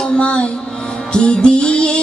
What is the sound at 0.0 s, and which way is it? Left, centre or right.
Music, left.